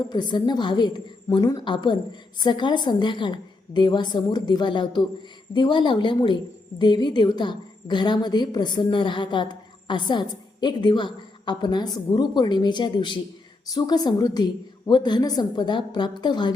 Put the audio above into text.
प्रसन्न व्हावेत म्हणून आपण सकाळ संध्याकाळ देवासमोर दिवा लावतो. दिवा लावल्यामुळे देवी देवता घरामध्ये प्रसन्न राहतात. असाच एक दिवा आपणास गुरुपौर्णिमेच्या दिवशी सुख समृद्धी व धनसंपदा प्राप्त व्हावी.